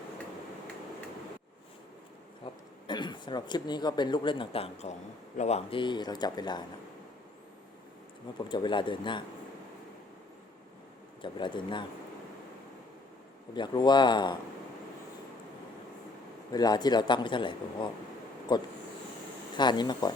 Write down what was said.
ครับ สำหรับคลิปนี้ก็เป็นลูกเล่นต่างๆของระหว่างที่เราจับเวลานะ สมมติผมจับเวลาเดินหน้า จับเวลาเดินหน้า ผมอยากรู้ว่า เวลาที่เราตั้งไว้เท่าไหร่ผมก็ กด ค่านี้มาก่อน